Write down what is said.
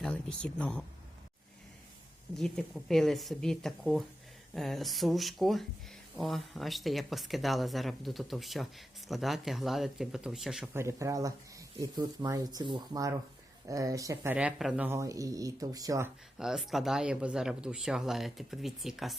Дали вихідного. Діти купили собі таку сушку. О, бачите, я поскидала, зараз буду тут все складати, гладити, бо то все, що перепрала. І тут маю цілу хмару ще перепраного, і то все складаю, бо зараз буду все гладити. Подивіться, яка.